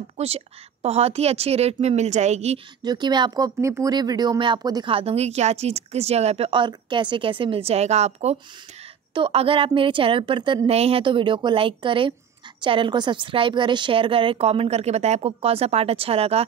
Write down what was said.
कुछ बहुत ही अच्छी रेट में मिल जाएगी, जो कि मैं आपको अपनी पूरी वीडियो में आपको दिखा दूंगी क्या चीज़ किस जगह पे और कैसे कैसे मिल जाएगा आपको। तो अगर आप मेरे चैनल पर तो नए हैं तो वीडियो को लाइक करें, चैनल को सब्सक्राइब करें, शेयर करें, कमेंट करके बताएं आपको कौन सा पार्ट अच्छा लगा।